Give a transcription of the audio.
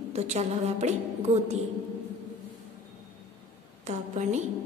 તો ચાલો હવે આપણે ગોતીએ. તો આપણને